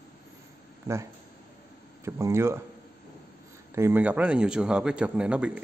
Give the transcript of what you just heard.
Đây, chụp bằng nhựa. Thì mình gặp rất là nhiều trường hợp cái chụp này nó bị.